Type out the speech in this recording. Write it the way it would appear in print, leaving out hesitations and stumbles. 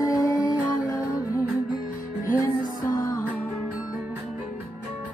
Say I love you in a song.